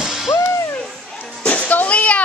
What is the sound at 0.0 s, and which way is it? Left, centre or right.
Music, centre.